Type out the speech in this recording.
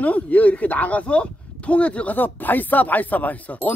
얘가 이렇게 나가서 통에 들어가서 발사 발사 발사.